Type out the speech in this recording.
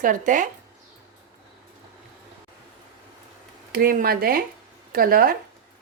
करते. क्रीममध्ये कलर.